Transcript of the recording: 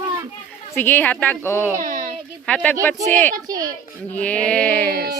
Sige, hatag oh. Hatag patsi. Yes.